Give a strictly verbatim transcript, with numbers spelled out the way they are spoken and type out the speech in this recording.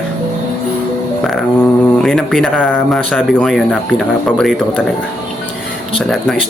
Parang yun ang pinaka masabi ko ngayon na pinaka paborito ko talaga sa lahat ng.